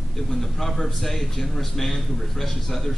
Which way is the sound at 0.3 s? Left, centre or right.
Centre.